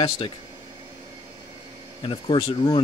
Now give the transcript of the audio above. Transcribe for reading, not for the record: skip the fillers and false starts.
And of course it ruined